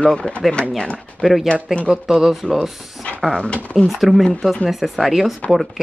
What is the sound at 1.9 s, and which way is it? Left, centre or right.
Speech, centre.